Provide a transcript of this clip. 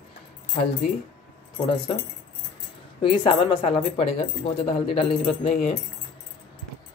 हल्दी थोड़ा सा, क्योंकि सांभर मसाला भी पड़ेगा तो बहुत ज़्यादा हल्दी डालने की ज़रूरत नहीं है।